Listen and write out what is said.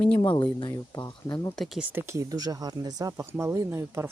Мені малиною пахне. Ну, такий дуже гарний запах, малиною, парфумом.